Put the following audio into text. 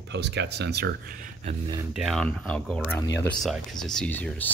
Postcat sensor, and then down I'll go around the other side because it's easier to